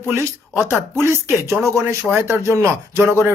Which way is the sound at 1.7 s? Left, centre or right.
Right.